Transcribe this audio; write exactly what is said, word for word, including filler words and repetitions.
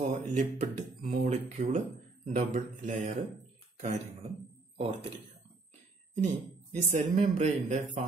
Lipid molecule double layer കാര്യങ്ങളും ഓർത്തിരിക്കുക. ഇനി ഈ സെൽ മെംബ്രെയിന്റെ.